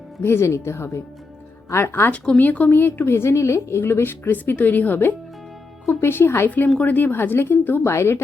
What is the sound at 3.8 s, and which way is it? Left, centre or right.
Speech, left.